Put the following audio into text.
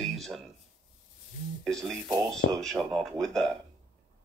Season. His leaf also shall not wither.